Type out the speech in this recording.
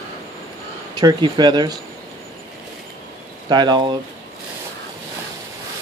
Turkey feathers, dyed olive.